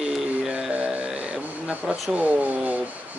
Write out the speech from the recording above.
È un approccio.